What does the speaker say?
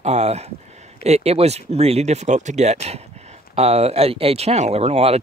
It was really difficult to get a channel. There weren't a lot of